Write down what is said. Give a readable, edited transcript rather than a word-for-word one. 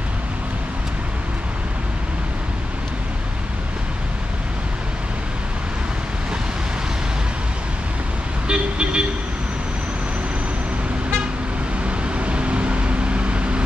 (no speech)